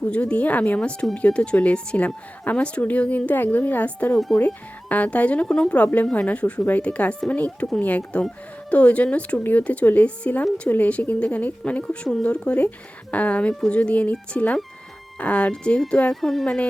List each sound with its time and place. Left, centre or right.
0.1 s a woman's voice: centre
13.5 s speech: centre
13.7 s a woman's voice: centre
16.2 s speech: centre